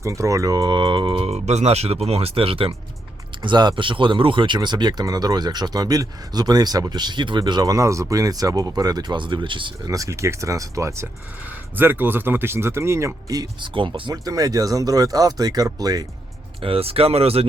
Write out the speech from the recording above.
Контролю без нашої допомоги стежити за пішоходом, рухаючимись об'єктами на дорозі. Якщо автомобіль зупинився або пішохід вибіжав, вона зупиниться або попередить вас, дивлячись, наскільки екстрена ситуація. Дзеркало з автоматичним затемнінням і з компасом. Мультимедіа з Android Auto і CarPlay. З камерою заднього.